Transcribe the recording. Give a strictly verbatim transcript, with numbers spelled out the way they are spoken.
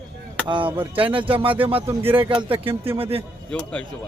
हा, बरं, चॅनलच्या माध्यमातून गिरायकाल तर किमतीमध्ये? येऊ का हिशोबात.